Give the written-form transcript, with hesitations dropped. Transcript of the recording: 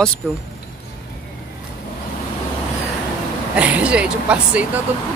Gospel. É, gente, o passeio tá todo pro